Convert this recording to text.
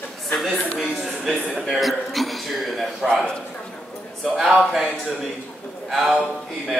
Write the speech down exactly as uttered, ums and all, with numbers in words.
Solicit means you solicit their material and their product. So Al came to me, Al emailed.